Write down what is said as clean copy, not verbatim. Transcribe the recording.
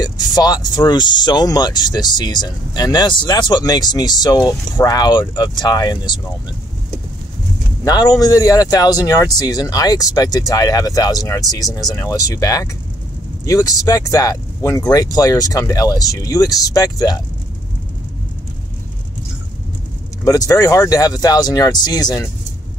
Fought through so much this season, and that's what makes me so proud of Ty in this moment. Not only that he had a 1,000-yard season, I expected Ty to have a 1,000-yard season as an LSU back. You expect that when great players come to LSU. You expect that. But it's very hard to have a 1,000-yard season.